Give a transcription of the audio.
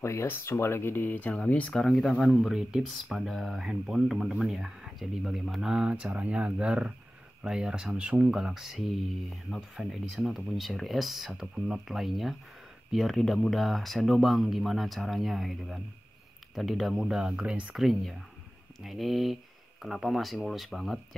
Oh yes, jumpa lagi di channel kami. Sekarang kita akan memberi tips pada handphone teman-teman ya. Jadi bagaimana caranya agar layar Samsung Galaxy Note Fan Edition ataupun seri S ataupun Note lainnya biar tidak mudah shadow bang, gimana caranya gitu kan, dan tidak mudah green screen ya. Nah ini kenapa masih mulus banget?